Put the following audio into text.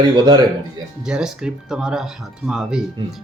વધારે મળી એમ. જ્યારે સ્ક્રિપ્ટ તમારા હાથમાં આવી.